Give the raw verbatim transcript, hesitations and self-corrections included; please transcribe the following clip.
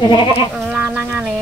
Lanangane.